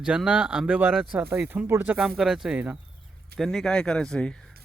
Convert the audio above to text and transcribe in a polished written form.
ज्यांना आंबेबाराचं आता इथून पुढचं काम करायचं आहे ना, त्यांनी काय करायचं आहे?